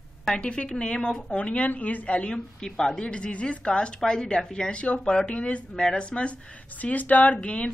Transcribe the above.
Scientific name of onion is Allium cepa. The diseases caused by the deficiency of protein is marasmus. Sea star gain.